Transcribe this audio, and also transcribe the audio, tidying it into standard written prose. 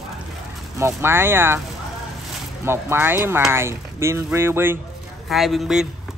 Một máy mài pin Ryobi, hai viên pin.